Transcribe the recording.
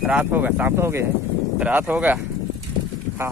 रात होगा, शाम तो हो गया है, रात होगा। हाँ।